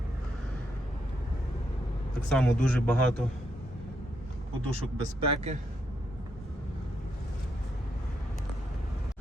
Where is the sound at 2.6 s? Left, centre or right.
Centre.